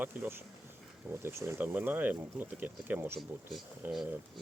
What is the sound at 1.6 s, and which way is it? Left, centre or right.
Speech, right.